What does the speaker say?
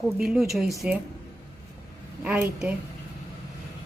બીલું જોઈશે આ રીતે.